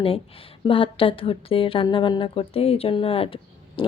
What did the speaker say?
নেয় ভাতটা ধরতে, রান্না বান্না করতে, এই জন্য আর।